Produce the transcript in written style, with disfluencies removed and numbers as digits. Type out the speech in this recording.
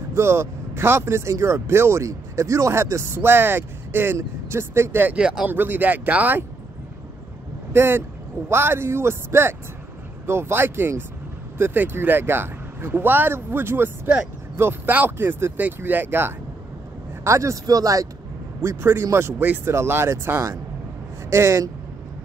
The confidence in your ability, if you don't have the swag and just think that, yeah, I'm really that guy, then why do you expect the Vikings to think you that guy? Why would you expect the Falcons to think you that guy? I just feel like we pretty much wasted a lot of time. And